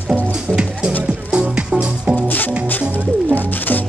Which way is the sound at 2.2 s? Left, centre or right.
Left.